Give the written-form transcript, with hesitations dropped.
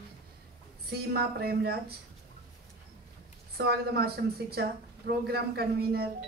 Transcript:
സീമ പ്രേംരാജ്, സ്വാഗതം ആശംസിച്ച programme convener.